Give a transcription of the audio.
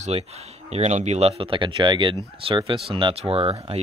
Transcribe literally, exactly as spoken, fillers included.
You're gonna be left with like a jagged surface, and that's where I